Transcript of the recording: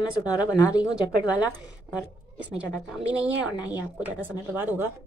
मैं सुटौरा बना रही हूँ झटपट वाला, और इसमें ज़्यादा काम भी नहीं है और ना ही आपको ज़्यादा समय बर्बाद होगा।